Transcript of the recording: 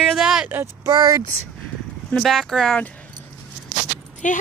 Hear that? That's birds in the background. Say